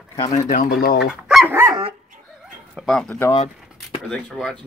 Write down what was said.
Comment down below about the dog. Or thanks for watching.